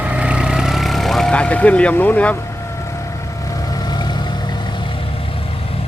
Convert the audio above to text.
โอ้อากาศจะขึ้นเหลี่ยมนู้นครับ